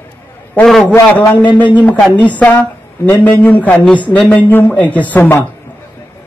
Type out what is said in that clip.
Ore orkuak lang' nemenyim kanisa, nemenyum enkisuma.